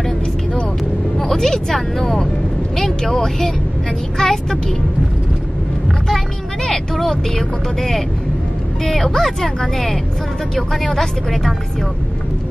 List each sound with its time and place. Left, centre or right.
1.1 s a woman's voice: centre
6.0 s a woman's voice: centre